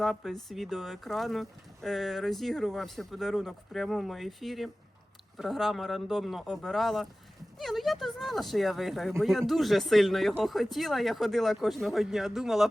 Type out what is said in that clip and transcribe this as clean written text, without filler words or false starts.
Запис відеоекрану, розігрувався подарунок в прямому ефірі. Програма рандомно обирала. Ні, ну я то знала, що я виграю, бо я дуже сильно його хотіла. Я ходила кожного дня, думала.